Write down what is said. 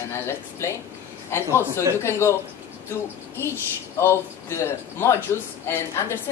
And I'll explain. And also you can go to each of the modules and understand.